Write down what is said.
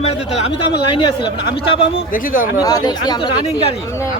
আমি তো আমার লাইনে আছিলাম, আমি চাপামু। দেখছি তো আমরা। আমি তো রানিং গাড়ি।